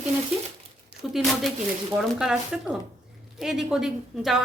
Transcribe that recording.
কিনেছি, সুতির মধ্যেই কিনেছি, গরমকাল আসছে তো এদিক ওদিক যাওয়া।